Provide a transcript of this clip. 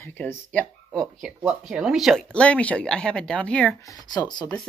Because, yeah, oh, here, well, here, let me show you. Let me show you. I have it down here. So this